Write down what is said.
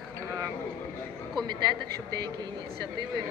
Комітетах, щоб деякі ініціативи.